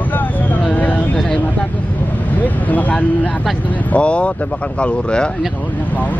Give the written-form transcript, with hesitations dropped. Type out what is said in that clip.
Gas air mata tuh. Tembakan atas itu ya. Oh, tembakan kalur ya. Ini kalurnya kau.